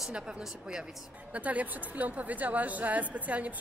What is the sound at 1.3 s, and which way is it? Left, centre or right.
A woman's voice, right.